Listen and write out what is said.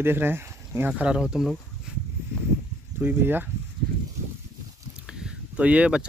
देख रहे हैं, यहाँ खड़ा रहो तुम लोग, तू भैया। तो ये बच्चा।